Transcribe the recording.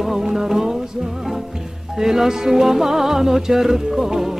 Una rosa e la sua mano cercò.